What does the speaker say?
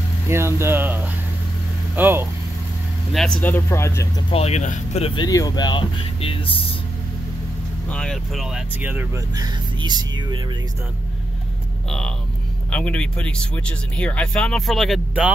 And oh, and that's another project I'm probably gonna put a video about is, well, I gotta put all that together, but the ECU and everything's done. I'm gonna be putting switches in here. I found them for like $1.